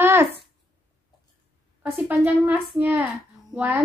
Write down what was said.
Kasih panjang nasnya. 1.